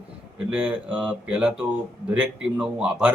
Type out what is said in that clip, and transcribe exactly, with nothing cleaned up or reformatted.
એટલે અ, પહેલાં તો દરેક ટીમનો હું આભાર.